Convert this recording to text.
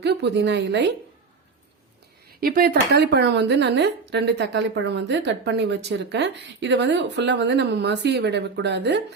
புதினா இலை. இப்போ தக்காளி பழம் வந்து நான் 2 தக்காளி பழம் வந்து கட் பண்ணி வச்சிருக்கேன். இதை வந்து ஃபுல்லாக வந்து நம்ம மசிய விடக்கூடாது.